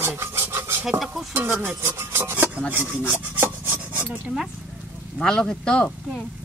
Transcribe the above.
খেতে খুব সুন্দর হয়েছে। তোমার দিদিমা লোটে মাছ ভালো খেত।